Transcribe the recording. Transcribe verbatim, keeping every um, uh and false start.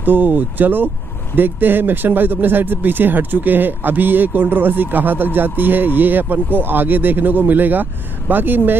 तो चलो देखते हैं, मैक्सन भाई तो अपने साइड से पीछे हट चुके हैं। अभी ये कंट्रोवर्सी कहाँ तक जाती है ये अपन को आगे देखने को मिलेगा। बाकी मैं।